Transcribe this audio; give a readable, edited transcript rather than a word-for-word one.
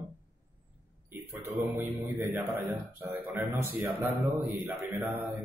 Y fue todo muy, muy de ya para allá, o sea, de ponernos y hablarlo, y la primera